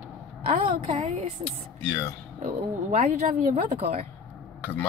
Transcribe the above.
Oh, okay. This is. Yeah. Why are you driving your brother car? Cause my